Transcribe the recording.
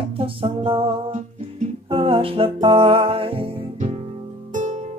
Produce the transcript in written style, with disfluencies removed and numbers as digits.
To solo, hush-lullaby.